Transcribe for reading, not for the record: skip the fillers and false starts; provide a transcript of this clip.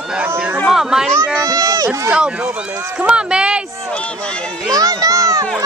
Come on, Meininger. Let's go. Come on, Mace.